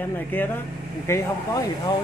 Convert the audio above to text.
Em này kia đó, khi không có thì thôi.